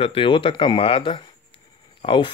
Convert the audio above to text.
Já tem outra camada ao